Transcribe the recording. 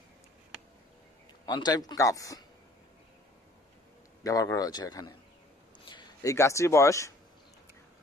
One type cup ব্যবহার করা হয়েছে এখানে। এই গাছটির বয়স।